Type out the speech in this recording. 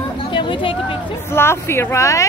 Can we take a picture? Fluffy, right?